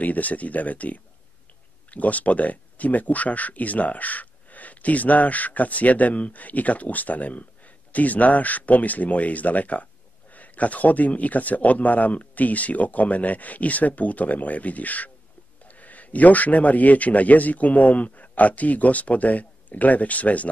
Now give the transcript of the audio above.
39. Gospode, ti me kušaš i znaš. Ti znaš kad sjedem i kad ustanem. Ti znaš pomisli moje izdaleka. Kad hodim i kad se odmaram, ti si oko mene i sve putove moje vidiš. Još nema riječi na jeziku mom, a ti, Gospode, gle, već sve znaš.